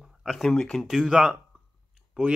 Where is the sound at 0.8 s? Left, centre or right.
Centre.